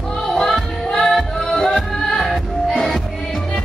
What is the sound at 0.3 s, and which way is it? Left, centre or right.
Music, centre.